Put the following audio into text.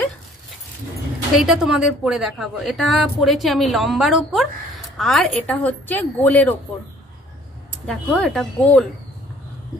সেইটা তোমাদের পরে দেখাবো। এটা পরেছি আমি লম্বার ওপর, আর এটা হচ্ছে গোলের ওপর। দেখো এটা গোল।